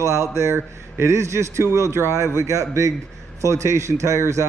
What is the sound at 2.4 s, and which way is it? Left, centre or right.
A man's voice, right.